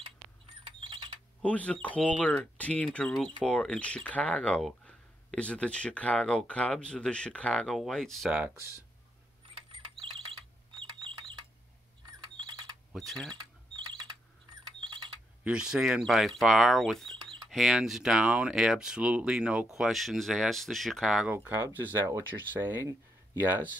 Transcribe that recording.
Who's the cooler team to root for in Chicago? Is it the Chicago Cubs or the Chicago White Sox? What's that? You're saying by far, with hands down, absolutely no questions asked, the Chicago Cubs? Is that what you're saying? Yes?